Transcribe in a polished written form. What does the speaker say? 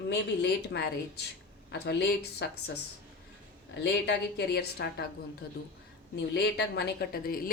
May be late marriage ಅಥವಾ late success, ಲೇಟಾಗಿ career start ಆಗುವಂಥದ್ದು, ನೀವು ಲೇಟಾಗಿ ಮನೆ ಕಟ್ಟಿದ್ರಿ.